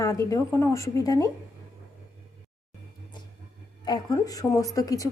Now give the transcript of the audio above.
না দিলেও কোনো অসুবিধা নেই। এখন সমস্ত কিছু।